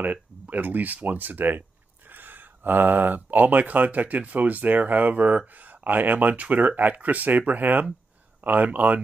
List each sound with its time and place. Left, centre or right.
0.0 s speech: right